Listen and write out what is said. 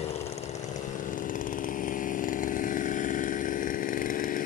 (no speech)